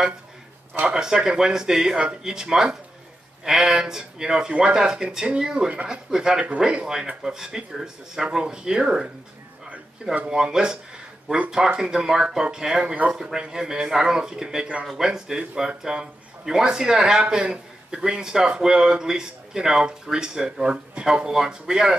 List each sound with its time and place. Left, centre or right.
0.8 s speech: centre